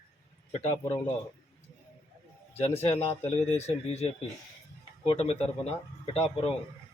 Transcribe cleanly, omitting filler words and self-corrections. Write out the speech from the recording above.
పిఠాపురంలో జనసేన, తెలుగుదేశం, బీజేపీ కూటమి తరఫున పిఠాపురం.